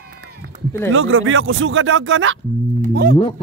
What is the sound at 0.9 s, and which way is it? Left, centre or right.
A man's voice, right.